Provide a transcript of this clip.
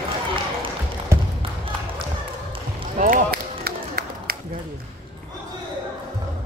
지랄이야.